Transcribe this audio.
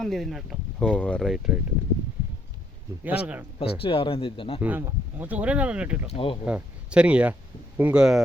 தேதி நட்டோம். ஓ, right right. வியாழக்கிழமை. First 6ஆம் தேதி தானே? ஆமாம், மொத்தம் ஒரே நாள் நட்டுட்டோம். ஓஹோ. ஆ, சரிங்கய்யா. உங்கள்